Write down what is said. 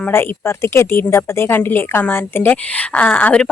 നമ്മുടെ ഇപ്പുറത്തേക്ക് എത്തിയിട്ടുണ്ട്. അപ്പോൾ അതേ കണ്ടില്ലേ കമാനത്തിന്റെ ആ ഒരു.